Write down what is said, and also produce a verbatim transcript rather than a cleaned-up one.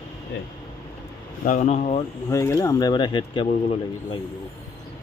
এই লাগানো হওয়ার হয়ে গেলে আমরা এবারে হেড কেবলগুলো লাগিয়ে লাগিয়ে দেবো।